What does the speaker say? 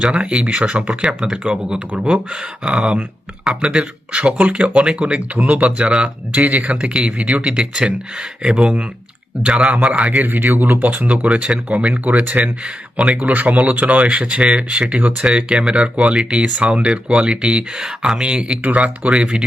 জানা, এই বিষয় সম্পর্কে আপনাদেরকে অবগত করব। আপনাদের সকলকে অনেক অনেক ধন্যবাদ যারা যে যেখান থেকে এই ভিডিওটি দেখছেন এবং যারা আমার আগের ভিডিওগুলো পছন্দ করেছেন, কমেন্ট করেছেন, অনেকগুলো সমালোচনাও এসেছে, সেটি হচ্ছে ক্যামেরার কোয়ালিটি, সাউন্ডের কোয়ালিটি। আমি একটু রাত করে ভিডিও